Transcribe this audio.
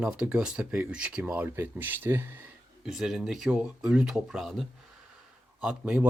Hafta Göztepe'yi 3-2 mağlup etmişti. Üzerindeki o ölü toprağını atmayı